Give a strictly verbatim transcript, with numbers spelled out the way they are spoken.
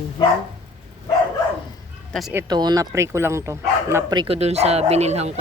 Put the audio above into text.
Mhm. Tas ito, napre ko lang to. Napre ko dun sa binilhan ko.